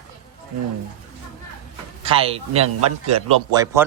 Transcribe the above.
ใครเนื่องวันเกิดรวมอวยพร